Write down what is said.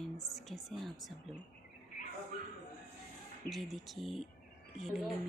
Friends, कैसे हैं आप सब लोग। ये देखिए, ये।